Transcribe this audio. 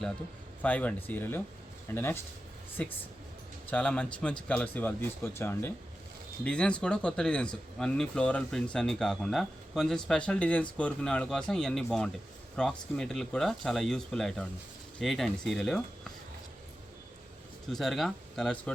Cloth. 5 అండి serial. And next 6. చాలా మంచి మంచి కలర్స్ ఇవాళ తీసుకొచ్చామండి. డిజైన్స్ కూడా కొత్త డిజైన్స్, అన్ని ఫ్లోరల్ ప్రింట్స్ అన్నీ కాకుండా కొంచెం స్పెషల్ డిజైన్స్ కోరుకునే వాళ్ళ కోసం ఇవన్నీ బాగుంటాయి. ఫ్రాక్స్కి మెటీరియల్ కూడా చాలా యూస్ఫుల్ ఐటమ్ అండి. 8 అండి సీరియల్. చూసారుగా కలర్స్ కూడా.